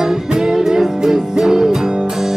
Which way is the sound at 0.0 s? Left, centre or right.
Centre.